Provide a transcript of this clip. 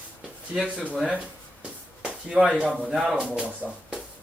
dx분의 dy가 뭐냐라고 물어봤어.